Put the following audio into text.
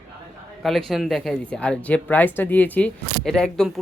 Collection দেখাই দিচ্ছি। আর যে প্রাইসটা দিয়েছি এটা একদম।